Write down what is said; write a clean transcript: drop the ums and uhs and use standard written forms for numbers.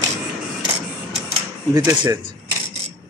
فيتاسات.